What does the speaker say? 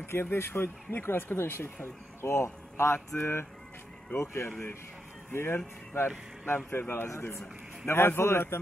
Kérdés, hogy mikor lesz közönségfeli? Ó, hát jó kérdés. Miért? Mert nem fér bele az időbe. De majd valahogy.